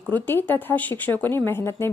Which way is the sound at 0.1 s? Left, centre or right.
Left.